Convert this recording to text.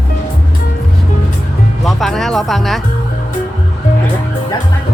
รอฟังนะฮะ รอฟังนะ